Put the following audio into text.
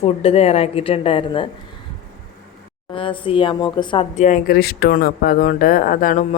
Food തയ്യാറാക്കിയിട്ടുണ്ടായിരുന്നത്. സിയാമോക്ക് സദ്യ ഭയങ്കര ഇഷ്ടമാണ്. അപ്പോൾ അതുകൊണ്ട് അതാണ് ഉമ്മ.